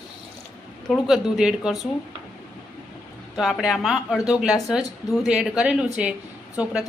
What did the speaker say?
થોડુંક જ દૂધ એડ કરશું. તો આપણે આમાં અડધો ગ્લાસ જ દૂધ એડ કરેલું છે. સૌપ્રથમ.